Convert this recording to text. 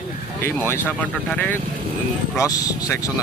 ଏଇ ମହିଷାବାଟ ଠାରେ cross section.